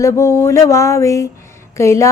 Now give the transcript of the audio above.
बोलवावे.